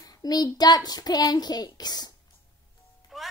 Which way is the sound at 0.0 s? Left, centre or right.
Left.